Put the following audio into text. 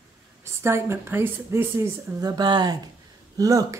Statement piece. This is the bag. Look.